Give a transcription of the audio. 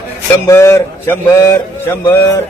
100, 100, 100.